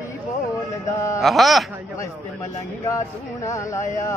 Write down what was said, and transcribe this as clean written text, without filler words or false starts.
बोलदा। आहा। मस्त मलंगा धूना लाया।